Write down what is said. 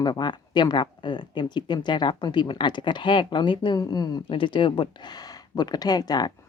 แบบว่าเตรียมรับเออเตรียมจิตเตรียมใจรับบางทีมันอาจจะกระแทกเรานิดนึงมันจะเจอบทกระแทกจาก